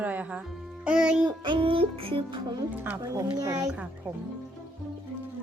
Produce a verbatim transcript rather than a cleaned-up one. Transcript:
อะไรอะคะ เอออันนี้คือผม อ่ะผมผมค่ะ ผม